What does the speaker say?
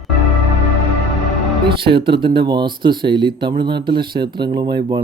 ഈ ക്ഷേത്രത്തിന്റെ വാസ്തുശൈലി തമിഴ്നാട്ടിലെ ക്ഷേത്രങ്ങളുമായി